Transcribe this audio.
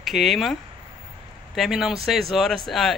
Queima. Terminamos 6 horas.